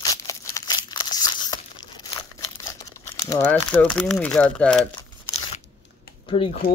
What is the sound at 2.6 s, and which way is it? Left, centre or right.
Speech, centre.